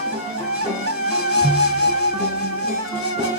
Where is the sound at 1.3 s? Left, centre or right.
Left.